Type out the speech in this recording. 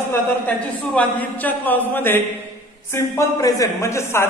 असलं तर त्याची सुरुवात इफच्या क्लॉज मध्ये सिंपल प्रेझेंट म्हणजे.